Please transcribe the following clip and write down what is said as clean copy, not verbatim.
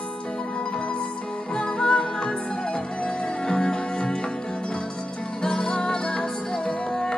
Namaste.